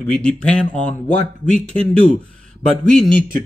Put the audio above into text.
We depend on what we can do, but we need to